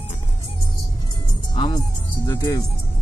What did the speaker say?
Amo, sejak ke.